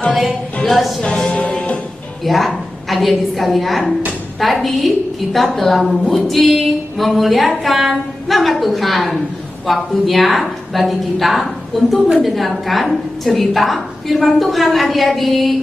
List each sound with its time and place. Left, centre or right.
0.7 s a woman's voice: centre
1.0 s music: left
2.2 s a woman's voice: centre